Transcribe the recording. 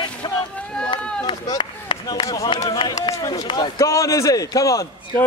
Go on, Izzy. Come on. Go.